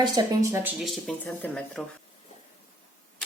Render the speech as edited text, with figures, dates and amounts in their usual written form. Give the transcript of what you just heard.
25 na 35 cm.